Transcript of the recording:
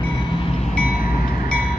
(no speech)